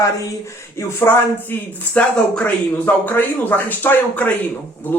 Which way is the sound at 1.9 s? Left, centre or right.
Left.